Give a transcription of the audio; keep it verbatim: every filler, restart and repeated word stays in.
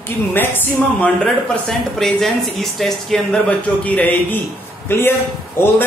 की maximum hundred percent presence इस test के अंदर बच्चों की रहेगी। Clear? All the.